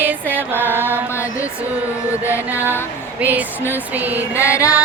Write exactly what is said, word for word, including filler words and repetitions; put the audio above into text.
Keshava Madhusudana Vishnu Sridhara.